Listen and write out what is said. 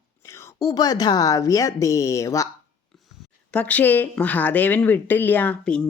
ഉപധാവ്യ ദേവ. പക്ഷേ മഹാദേവൻ വിട്ടില്ല.